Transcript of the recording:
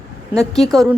नक्की करून.